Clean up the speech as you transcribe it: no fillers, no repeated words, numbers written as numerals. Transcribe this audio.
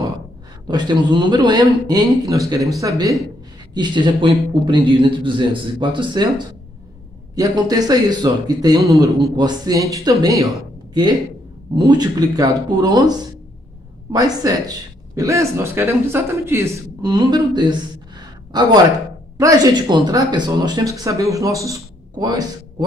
Ó. Nós temos um número n que nós queremos saber, que esteja compreendido entre 200 e 400, e aconteça isso, ó, que tem um número, um quociente também, ó, que multiplicado por 11 mais 7. Beleza? Nós queremos exatamente isso, um número desse. Agora, para a gente encontrar, pessoal, nós temos que saber os nossos